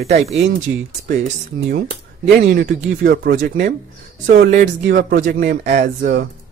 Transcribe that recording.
Type ng space new, then you need to give your project name. So let's give a project name as